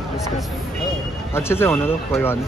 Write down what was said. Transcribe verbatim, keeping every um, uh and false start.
इसके अच्छे से होने दो, कोई बात नहीं।